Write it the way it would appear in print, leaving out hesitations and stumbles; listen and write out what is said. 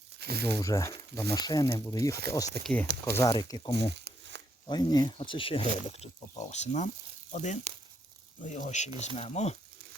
Іду вже до машини, буду їхати. Ось такі козарики кому. Ой ні, оце ще грибик тут попався нам. Один. Ну його ще візьмемо.